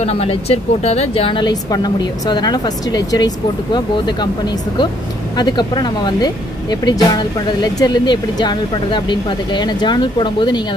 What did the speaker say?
நம்ம லெட்ஜர் போட்டால் தான் ஜேர்னலைஸ் பண்ண முடியும். ஸோ அதனால் ஃபஸ்ட்டு லெட்ஜரைஸ் போட்டுக்குவோம் போத் கம்பெனிஸுக்கும். அதுக்கப்புறம் நம்ம வந்து எப்படி ஜேர்னல் பண்ணுறது, லெட்ஜர்லேருந்து எப்படி ஜேர்னல் பண்ணுறது அப்படின்னு பார்த்துக்கலாம். ஏன்னா ஜேர்னல் போடும்போது நீங்கள்